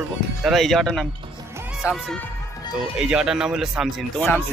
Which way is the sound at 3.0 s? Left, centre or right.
Centre.